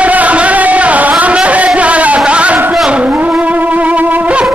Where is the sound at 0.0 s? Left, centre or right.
Centre.